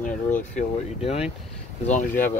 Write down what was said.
There to really feel what you're doing. As long as you have